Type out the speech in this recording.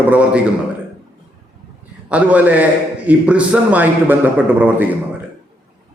പ്രവർത്തിക്കുന്നവർ, അതുപോലെ ഈ പ്രിസണുമായിട്ട് ബന്ധപ്പെട്ട് പ്രവർത്തിക്കുന്നവർ.